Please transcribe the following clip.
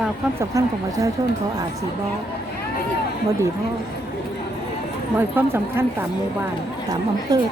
ความสำคัญของประชาชนเขาอาจสิบ่ดีพอ บ่ให้ความสำคัญตามหมู่บ้านตามอำเภอ